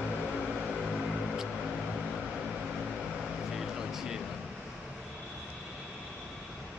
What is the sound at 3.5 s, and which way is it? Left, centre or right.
Vehicle, centre.